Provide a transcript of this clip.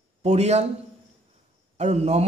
পৰিয়াল আৰু।